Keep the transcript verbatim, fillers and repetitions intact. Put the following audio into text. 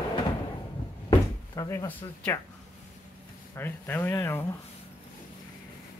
ただいます。じゃあ。あれ、誰もいないの？